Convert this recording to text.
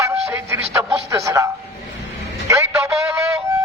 মানুষ সেই জিনিসটা বুঝতেছে না। এই ডবা হলো।